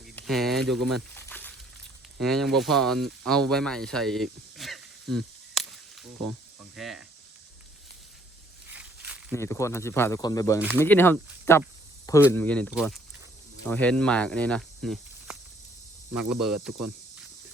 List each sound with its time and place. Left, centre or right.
0.2 s speech: centre
8.7 s a sound: centre
9.3 s speech: centre